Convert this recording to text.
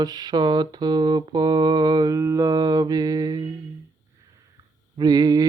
অশ্বত্থ পল্লবে।